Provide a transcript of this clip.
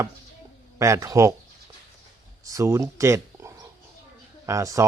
86 07